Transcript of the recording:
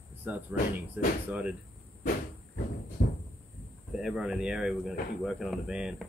It starts raining, so we decided for everyone in the area we're going to keep working on the van.